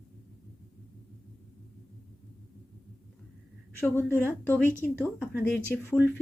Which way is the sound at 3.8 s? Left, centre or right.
Centre.